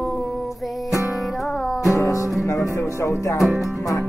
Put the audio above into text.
Moving on. Yes, now I feel so down. My